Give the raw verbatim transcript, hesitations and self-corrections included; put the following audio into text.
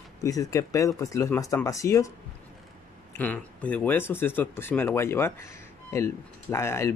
Tú dices, ¿qué pedo? Pues los más están vacíos. Mm, pues de huesos, esto pues sí me lo voy a llevar. El, la, el